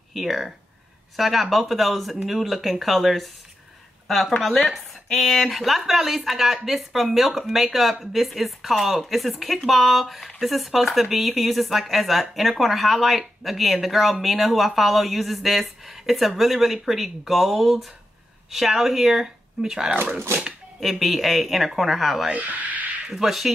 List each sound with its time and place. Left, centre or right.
0.1 s speech: centre
4.4 s speech: centre
22.3 s speech: right
23.0 s speech: centre